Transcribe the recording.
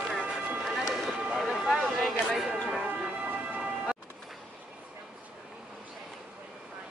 רגע, לא הייתי.